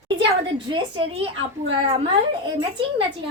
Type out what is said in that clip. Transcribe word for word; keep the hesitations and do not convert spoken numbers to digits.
এই যে আমাদের ড্রেস রেডি, আপুর আর আমার ম্যাচিং ম্যাচিং।